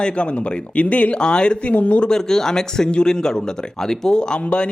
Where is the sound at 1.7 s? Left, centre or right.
Left.